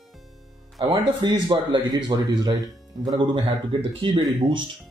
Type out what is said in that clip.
I want to freeze, but like it is what it is, right? I'm gonna go to my hat to get the Kee Berry boost.